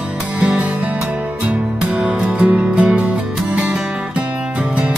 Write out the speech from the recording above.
(no speech)